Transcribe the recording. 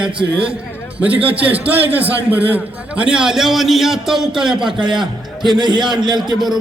म्हणजे का चेष्टा आहे का सांग बरं? आणि आल्यावानी ह्या आता उकाळ्या पाकाळ्या हे हे आणलेलं ते बरोबर.